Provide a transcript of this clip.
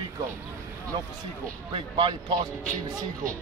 Rico, no for sequel. Break body parts, Steven Seagal.